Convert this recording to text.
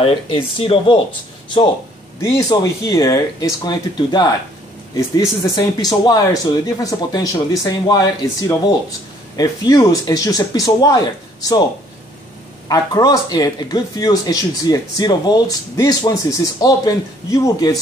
Is 0 volts. So this over here is connected to that. This is the same piece of wire, so the difference of potential on this same wire is 0 volts. A fuse is just a piece of wire. So across it, a good fuse, it should see 0 volts. This one, since it's open, you will get